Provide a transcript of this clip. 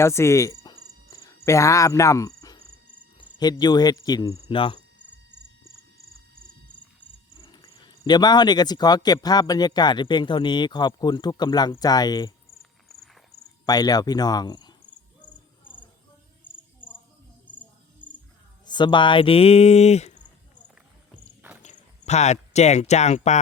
ดี๋ยวสิไปหาอาบน้ำ เฮ็ดอยู่เฮ็ดกินเนาะ เดี๋ยวมาเฮานี่ก็สิขอเก็บภาพบรรยากาศไว้เพียงเท่านี้ ขอบคุณทุกกำลังใจ ไปแล้วพี่น้อง สบายดี ฟ้าแจ้งจ่างป่าง